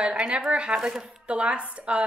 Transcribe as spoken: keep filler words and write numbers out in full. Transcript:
I never had, like the, the last uh,